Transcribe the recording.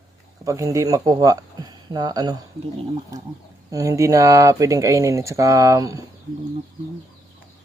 Kapag hindi makuha na ano, Hindi na makaon. Hindi na pwedeng kainin at saka Dunot mo.